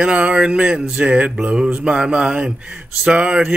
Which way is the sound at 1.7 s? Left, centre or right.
Centre.